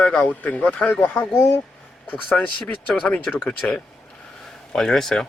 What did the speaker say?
아웃된 거 탈거하고 국산 12.3인치로 교체 완료했어요.